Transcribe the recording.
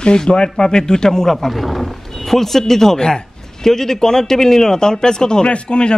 এই ডয়ার পাবে, দুইটা মুড়া পাবে। ফুল সেট নিতে হবে। হ্যাঁ। কেউ যদি কর্নার টেবিল নিল না তাহলে প্রাইস কত হবে? প্রাইস কমে যাবে।